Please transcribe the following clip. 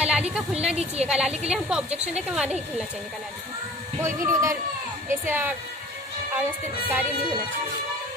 कलाली का खुलना नहीं चाहिए। कलाली के लिए हमको ऑब्जेक्शन है कि वहाँ नहीं खुलना चाहिए। कलाली का कोई भी उधर ऐसा अव्यवस्थित कार्य नहीं होना चाहिए।